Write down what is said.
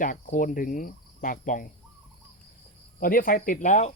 จากโคนถึงปากปล่อง ตอนนี้ไฟติดแล้ว